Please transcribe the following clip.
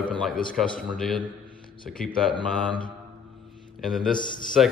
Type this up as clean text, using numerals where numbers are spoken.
Open like this customer did. So keep that in mind. And then this